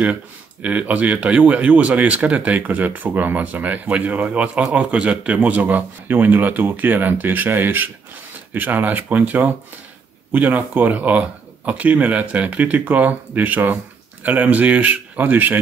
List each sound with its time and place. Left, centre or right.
0.0 s speech: centre